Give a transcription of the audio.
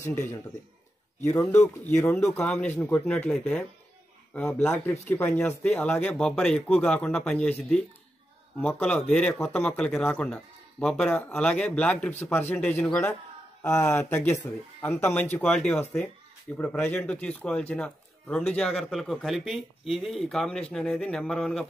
Percentage ఉంటుంది. ఈ రెండు కాంబినేషన్ కొట్టినట్లయితే బ్లాక్ ట్రిప్స్కి పనిచేస్తుంది, అలాగే బొబ్బర ఎక్కువ కాకుండా పనిచేసిద్ది, మొక్కలు వేరే కొత్త మొక్కలకి రాకుండా బొబ్బర, అలాగే బ్లాక్ ట్రిప్స్ పర్సంటేజ్ని కూడా తగ్గిస్తుంది. అంత మంచి క్వాలిటీ వస్తాయి. ఇప్పుడు ప్రజెంట్ తీసుకోవాల్సిన రెండు జాగ్రత్తలకు కలిపి ఇది ఈ కాంబినేషన్ అనేది నెంబర్ 1గా.